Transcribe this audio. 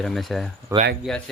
રમે છે. વાગ્યા છે.